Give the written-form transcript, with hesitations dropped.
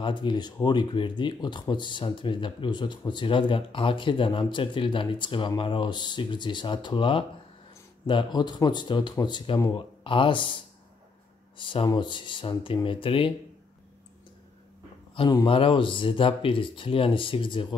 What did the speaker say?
ადგილის ორი გვერდი, 80 სანტიმეტრი და პლუს 80, რადგან აქედან ამ წერტილიდან იწყება მარაოს სიგრძის ათვლა და 80 და 80 გამოვა 160 სანტიმეტრი. ანუ მარაოს ზედაპირის მთლიანი სიგრძე.